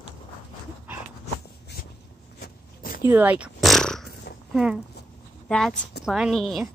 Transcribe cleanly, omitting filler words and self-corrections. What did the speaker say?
You're like, that's funny.